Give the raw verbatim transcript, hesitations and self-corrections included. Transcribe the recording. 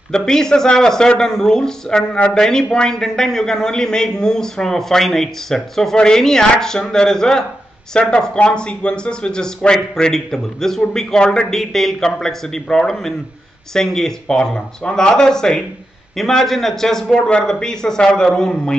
The pieces have a certain rules, and at any point in time you can only make moves from a finite set. So for any action there is a set of consequences which is quite predictable. This would be called a detailed complexity problem in Senge's parlance. On the other side, imagine a chessboard where the pieces have their own mind.